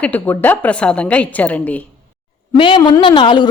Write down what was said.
గుడ్డ ప్రసాదంగా ఇచ్చారండి. మేమున్న 4